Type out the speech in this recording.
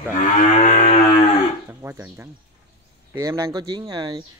Trời, trắng quá trời trắng. Thì em đang có chuyến.